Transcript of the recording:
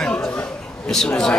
As soon as I